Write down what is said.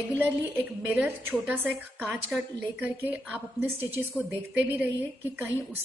Regularly एक mirror छोटा सा एक कांच का लेकर के आप अपने स्टिचेस को देखते भी रहिए कि कहीं।